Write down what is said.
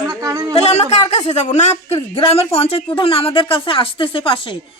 তাহলে আমরা কার কাছে যাব? না গ্রামের পঞ্চায়েত প্রধান আমাদের কাছে আসতেছে পাশে।